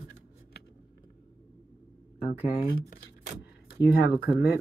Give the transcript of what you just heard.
Okay? You have a commitment.